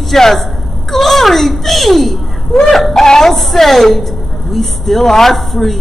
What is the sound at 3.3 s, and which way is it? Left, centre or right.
A man's voice, centre.